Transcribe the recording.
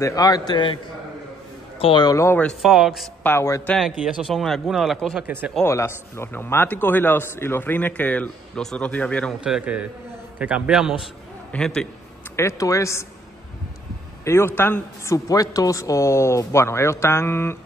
De Artec, Coilovers, Fox, Power Tank, y esas son algunas de las cosas que se... Oh, los neumáticos y los rines que los otros días vieron ustedes que cambiamos. Mi gente, esto es... Ellos están supuestos, o bueno, ellos están